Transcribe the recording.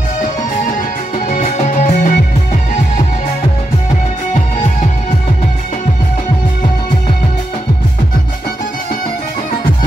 (no speech)